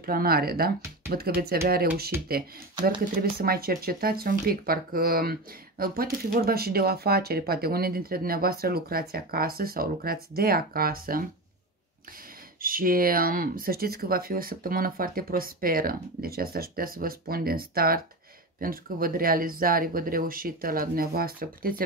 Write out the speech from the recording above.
Planare, da? Văd că veți avea reușite, doar că trebuie să mai cercetați un pic, parcă poate fi vorba și de o afacere, poate unii dintre dumneavoastră lucrați acasă sau lucrați de acasă și să știți că va fi o săptămână foarte prosperă, deci asta aș putea să vă spun din start, pentru că văd realizare, văd reușită la dumneavoastră, puteți.